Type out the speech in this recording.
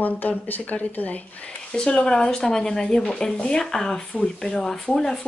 Montón, ese carrito de ahí. Eso lo he grabado esta mañana. Llevo el día a full, pero a full, a full.